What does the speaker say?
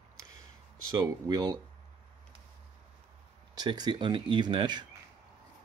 So we'll take the uneven edge.